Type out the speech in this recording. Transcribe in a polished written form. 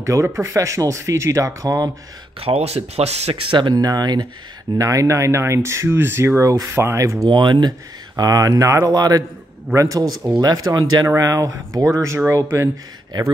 Go to professionalsfiji.com. Call us at +679 999 2051. Not a lot of rentals left on Denarau. Borders are open.